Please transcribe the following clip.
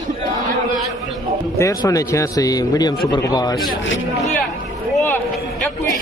1386 medium super કપાસ.